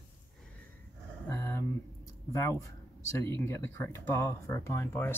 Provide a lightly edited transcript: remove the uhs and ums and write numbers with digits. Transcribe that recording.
valve so that you can get the correct bar for applying